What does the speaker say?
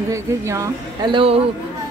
Hello.